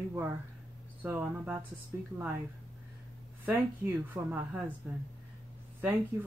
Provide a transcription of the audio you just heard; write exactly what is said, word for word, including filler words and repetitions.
Were. So I'm about to speak life. Thank you for my husband. Thank you.